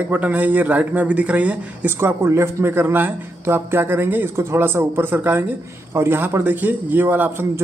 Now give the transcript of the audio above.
Button है ये right में अभी दिख रही है, इसको आपको लेफ्ट में करना है। तो आप क्या करेंगे, इसको थोड़ा सा ऊपर सरकाएंगे और यहाँ पर देखिए ये वाला ऑप्शन जो